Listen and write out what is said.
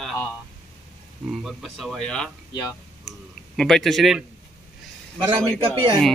Ah. Huwag pasaway ha. Yeah. Mabait yan si Neil. Maraming kape yan.